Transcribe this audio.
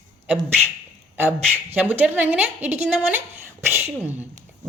അബ്ഷ് അബ്ഷ്. ശംഭുച്ചേട്ടൻ എങ്ങനെയാ ഇടിക്കുന്ന മോനെ? പ്ഷും.